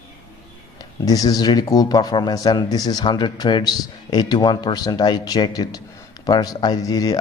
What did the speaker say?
This is really cool performance, and this is 100 trades, 81%. I checked it, but I did.